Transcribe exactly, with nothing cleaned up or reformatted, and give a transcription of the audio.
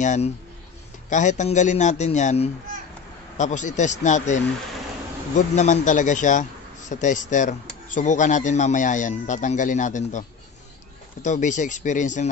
Yan. Kahit tanggalin natin yan, tapos i-test natin, good naman talaga siya sa tester. Subukan natin mamaya yan. Tatanggalin natin to. Ito, basic experience lang.